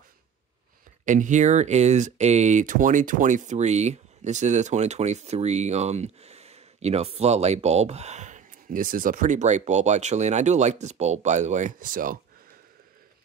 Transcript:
And here is a 2023. This is a 2023, you know, floodlight bulb. This is a pretty bright bulb, actually, and I do like this bulb, by the way, so.